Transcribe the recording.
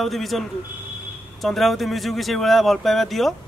ଭିଜନକୁ, Chandrabati music ସେଇଭଳିଆ ଭଲ ପାଇବା ଦିଅ।